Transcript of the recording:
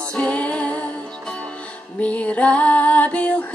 Свет. Mirabil.